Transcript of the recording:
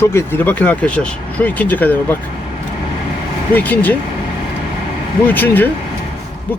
Çok etkili. Bakın arkadaşlar. Şu ikinci kademe bak. Bu ikinci. Bu üçüncü. Bu